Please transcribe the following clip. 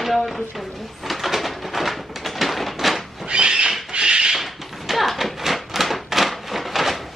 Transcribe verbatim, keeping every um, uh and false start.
Know what this one is. Stuff.